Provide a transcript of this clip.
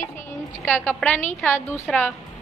Inch का कपड़ा नहीं था दूसरा।